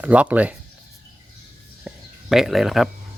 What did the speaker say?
ล็อกเลย เป๊ะเลยนะครับ